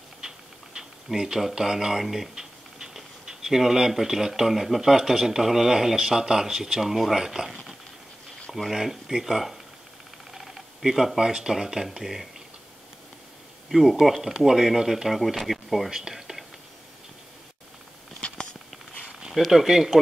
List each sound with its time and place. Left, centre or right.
0.2 s a sound: centre
0.7 s speech: centre
2.3 s typing: centre
3.3 s speech: centre
13.7 s speech: centre
15.9 s speech: centre
18.2 s a sound: left
19.3 s speech: centre